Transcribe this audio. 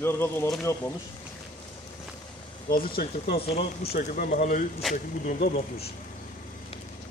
Diğer gaz onarım yapmamış. Gazı çektikten sonra bu şekilde mahalleyi bu şekilde bu durumda bırakmış.